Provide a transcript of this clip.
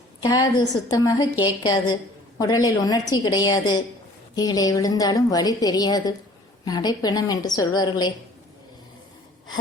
காது சுத்தமாக கேட்காது. உடலில் உணர்ச்சி கிடையாது. கீழே விழுந்தாலும் வலி தெரியாது. நடைப்பிணம் என்று சொல்வார்களே.